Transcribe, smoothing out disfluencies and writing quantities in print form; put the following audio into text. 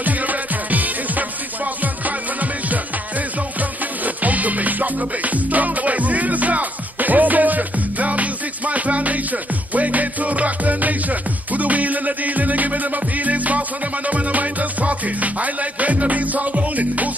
You reckon? It's MC Sparks and Clive on a mission. There's no confusion. Hold the bass, drop the bass, drop the bass, hear the sounds. We're in session. Now music's my foundation. We're going to rock the nation. Who the wheel and the deal and the giving them a feeling. Sparks on them and the mind just talking. I like when the beats are rolling. Who's